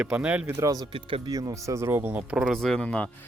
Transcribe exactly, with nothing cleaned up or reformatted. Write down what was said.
Панель відразу під кабіну, все зроблено, прорезинена.